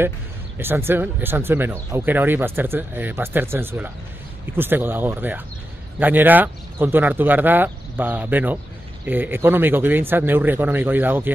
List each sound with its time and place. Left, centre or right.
0.6 s speech: centre